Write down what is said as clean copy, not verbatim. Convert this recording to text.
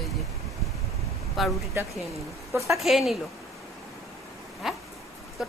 এই যে পাউরুটিটা খেয়ে নিল, তোরটা খেয়ে নিল। হ্যাঁ।